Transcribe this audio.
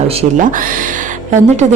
ആവശ്യമില്ല. എന്നിട്ടിത്